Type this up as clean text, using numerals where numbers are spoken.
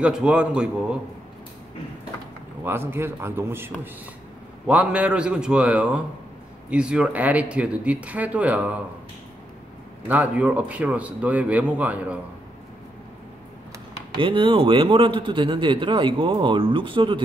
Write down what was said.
네가 좋아하는 거 입어. What은 계속, 아, 너무 쉬워, 씨. What matters, 이건 좋아요. Is your attitude. 네 태도야. Not your appearance. 너의 외모가 아니라. 얘는 외모란 뜻도 되는데 얘들아, 이거 look 써도.